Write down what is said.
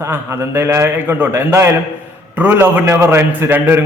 അതെന്തായാലും ആയിക്കൊണ്ടോട്ടെ. എന്തായാലും true love never ends. രണ്ടുപേരും.